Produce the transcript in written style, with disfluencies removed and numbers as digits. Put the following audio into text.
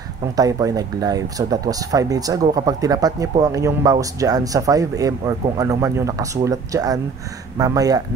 nung tayo po ay nag-live. So that was 5 minutes ago. Kapag tinapat niyo po ang inyong mouse dyan sa 5M or kung ano man yung nakasulat dyan, mamaya.